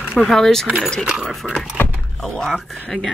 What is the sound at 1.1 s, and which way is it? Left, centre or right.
Speech, centre.